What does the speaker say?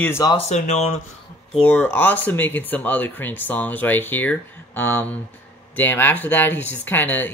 He is also known for also making some other cringe songs right here. Damn, after that, he's just kind of,